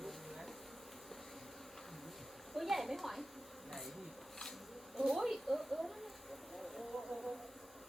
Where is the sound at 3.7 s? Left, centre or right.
Centre.